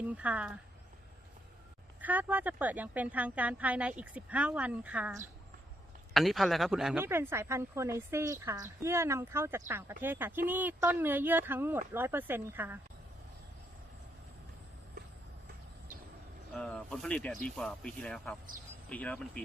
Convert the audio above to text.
ค่ะ คาดว่าจะเปิดอย่างเป็นทางการภายในอีก 15 วันค่ะ อันนี้พันธุ์อะไรครับคุณแอนครับ นี่เป็นสายพันธุ์โคไนซี่ค่ะ เยื่อนำเข้าจากต่างประเทศค่ะ ที่นี่ต้นเนื้อเยื่อทั้งหมด 100%ค่ะ ผลผลิตเนี่ยดีกว่าปีที่แล้วครับ ปีที่แล้วมันปี